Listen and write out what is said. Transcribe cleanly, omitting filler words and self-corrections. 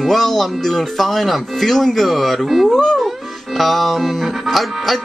Well, I'm doing fine. I'm feeling good. Woo! I